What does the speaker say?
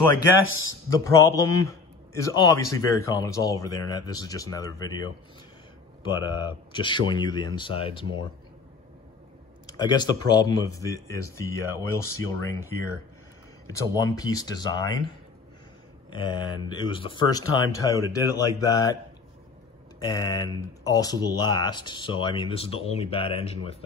So I guess the problem is obviously very common. It's all over the internet. This is just another video, but just showing you the insides more. I guess the problem is the oil seal ring here. It's a one-piece design, and it was the first time Toyota did it like that, and also the last. So, I mean, this is the only bad engine with